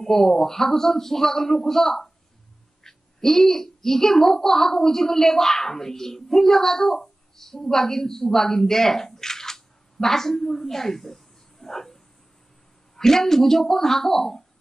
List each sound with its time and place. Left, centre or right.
0.0 s a child's voice: centre